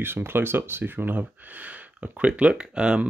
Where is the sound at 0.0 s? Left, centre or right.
Right.